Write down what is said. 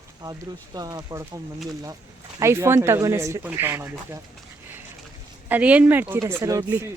ಅದೃಷ್ಟ ಪಡ್ಕೊಂಡ್ ಬಂದಿಲ್ಲ. iPhone ತಗೊಳಷ್ಟು. IPhone ತಗೊಳೋದಕ್ಕೆ. ಅದೇನು ಮಾಡ್ತೀರಾ ಸರ್, ಹೋಗ್ಲಿ.